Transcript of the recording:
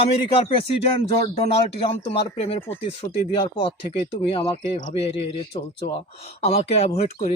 আমেরিকার president Donald Trump তোমার প্রেমের প্রতিশ্রুতি দেওয়ার পর থেকে তুমি আমাকে এভাবে এড়িয়ে এড়িয়ে চলছো, আমাকে অ্যাভয়েড করে।